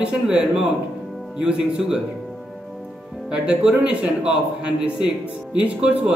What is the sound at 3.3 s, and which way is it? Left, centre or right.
A man's voice, centre.